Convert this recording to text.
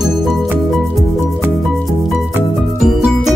(no speech)